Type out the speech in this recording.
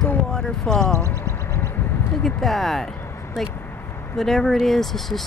Waterfall. Look at that. Like, whatever it is, it's just